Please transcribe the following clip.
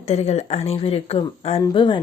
பக்தர்கள் அனைவருக்கும் அன்பு.